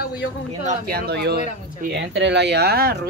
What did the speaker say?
Y no, aquí ando yo. Y éntrela ya.